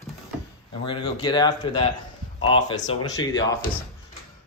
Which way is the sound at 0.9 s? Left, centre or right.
Centre.